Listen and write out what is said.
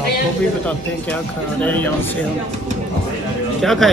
आपको भी बताते हैं क्या खा रहे हैं यहाँ से हम। क्या खाए?